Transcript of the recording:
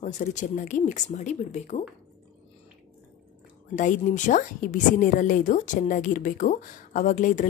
ಒಂದ್ಸರಿ ಚೆನ್ನಾಗಿ ಮಿಕ್ಸ್ ಮಾಡಿ ಬಿಡಬೇಕು. ಒಂದು 5 ನಿಮಿಷ ಈ ಬಿಸಿ ನೀರಲ್ಲೇ ಇದು ಚೆನ್ನಾಗಿ ಇರಬೇಕು. ಆವಾಗಲೇ ಇದರಲ್ಲಿ.